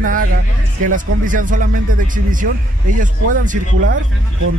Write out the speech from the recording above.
Haga que las combis sean solamente de exhibición, ellos puedan circular con